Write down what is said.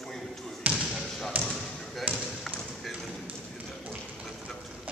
Between the two of you, have a shot first, okay? Okay, lift it, get that board, lift it up to the